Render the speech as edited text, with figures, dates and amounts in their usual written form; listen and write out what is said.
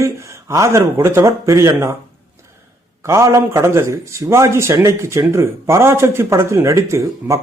ஆதரவு கொடுத்தவர் பெரியண்ணா. காலம் கடந்தது. சிவாஜி சென்னைக்கு சென்று பராசக்தி படத்தில் நடித்து.